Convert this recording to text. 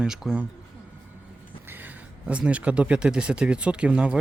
Знижкою. Знижка до 50% на